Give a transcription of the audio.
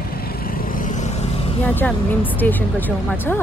यहाँ चाहिँ हामी मिम स्टेसनको छेउमा छ।